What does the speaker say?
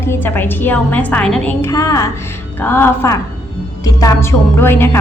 ที่จะไปเที่ยวแม่สายนั่นเองค่ะ ก็ฝาก ติดตามชมด้วยนะคะ